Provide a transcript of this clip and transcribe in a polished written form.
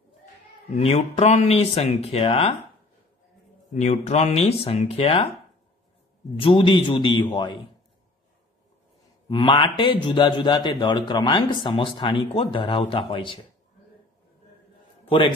ન્યુટ્રોનની સંખ્યા જુદી જુદી હોય, માટે જુદા જુદા તે દળ ક્રમાંક સમસ્થાનિકો ધરાવતા હોય છે. ફોર.